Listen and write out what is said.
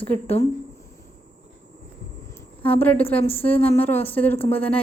കിട്ടും. ആ bread crumbs നമ്മൾ റോസ്റ്റ് ചെയ്തെടുക്കുമ്പോൾ തന്നെ.